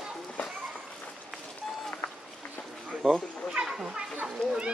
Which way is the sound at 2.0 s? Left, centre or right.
Left.